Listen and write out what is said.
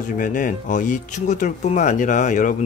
주면은 이 친구들 뿐만 아니라 여러분.